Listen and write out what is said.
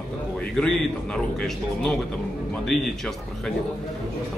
Такого игры, там народу, конечно, было много, там в Мадриде часто проходило.